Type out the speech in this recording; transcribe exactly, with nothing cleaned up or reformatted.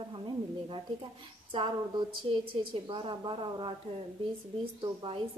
हमें मिलेगा, ठीक है। चार और दो छः, छः छः बारह, बारह और आठ बीस, बीस दो बाईस।